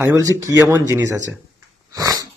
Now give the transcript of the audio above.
আমি বলছি কি এমন জিনিস আছে?